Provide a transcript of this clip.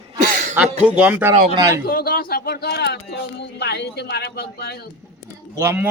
આખું ગોમ તારા ઓગણા આવ્યું. થોડો ઘણો સપોર્ટ કરો, થોડો હું મારી રીતે મારા પગ પર. ગોમમાં.